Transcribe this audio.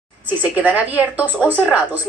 Si se quedan abiertos o cerrados.